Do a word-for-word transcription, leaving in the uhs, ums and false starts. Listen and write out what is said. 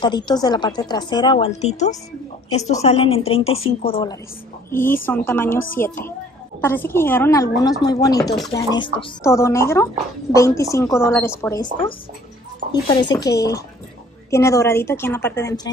De la parte trasera o altitos. Estos salen en treinta y cinco dólares y son tamaño siete. Parece que llegaron algunos muy bonitos. Vean estos. Todo negro, veinticinco dólares por estos. Y parece que tiene doradito aquí en la parte de enfrente.